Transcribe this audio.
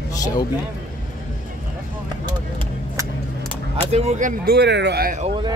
Shelby. I think we're gonna do it over there.